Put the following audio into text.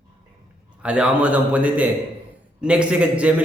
అది ఆమోదం పొందితే నెక్స్ట్ ఇక జమిలి.